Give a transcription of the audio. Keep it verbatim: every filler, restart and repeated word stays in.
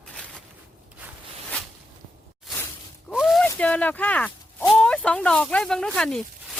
โอ้ยเจอแล้วค่ะ โอ้ยสองดอกเลยเบิ่งด้วยค่ะนี่